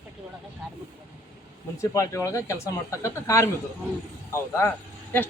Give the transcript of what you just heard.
ಪಟ್ಟಿ ಒಳಗೆ ಕಾರ್ಮಿಕರು. ಮುನ್ಸಿಪಾಲ್ಟಿ ಒಳಗೆ ಕೆಲಸ ಮಾಡ್ತಕ್ಕಂಥ ಕಾರ್ಮಿಕರು. ಹೌದಾ? ಎಷ್ಟು?